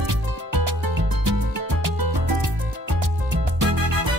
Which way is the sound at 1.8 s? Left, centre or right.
Right.